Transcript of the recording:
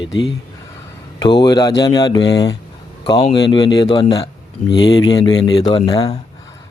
သည်။ ထိုဝေဒကျမ်းများတွင် ကောင်းကင်တွင်နေသောနတ်၊ မြေပြင်တွင်နေသောနတ်၊